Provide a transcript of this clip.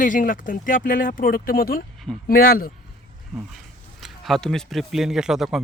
Glazing लागतं आणि ते आपल्याला ह्या प्रोडक्टमधून मिळालं. हा तुम्ही स्प्रे प्लेन घेतला होता.